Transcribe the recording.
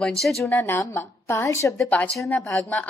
વંશજોના નામમાં પાલ શબ્દ પાછળના ભાગમાં.